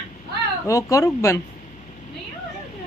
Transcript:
ओ करू बंद.